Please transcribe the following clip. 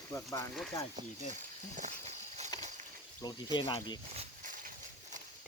เปลือกบางก็กล้ากรีดเนี่ย ลงที่เทน้ำอีก